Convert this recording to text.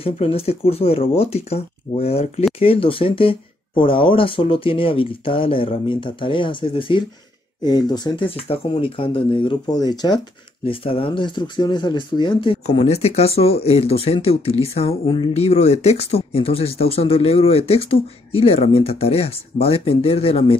Ejemplo, en este curso de robótica, voy a dar clic que el docente por ahora solo tiene habilitada la herramienta tareas, es decir, el docente se está comunicando en el grupo de chat, le está dando instrucciones al estudiante. Como en este caso el docente utiliza un libro de texto, entonces está usando el libro de texto y la herramienta tareas. Va a depender de la